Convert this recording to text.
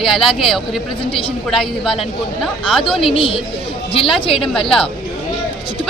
అలాగే ఒక రిప్రజెంటేషన్ కూడా ఇవ్వాలనుకుంటున్నాం. ఆదోనిని జిల్లా చేయడం వల్ల చుట్టుపక్కల.